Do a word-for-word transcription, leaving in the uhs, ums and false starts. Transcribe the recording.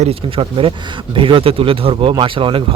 Screenshot মেরে ভিডিওতে তুলে ধরবো। মার্শাল অনেক।